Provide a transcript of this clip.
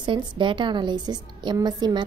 Science data analysis, MSc.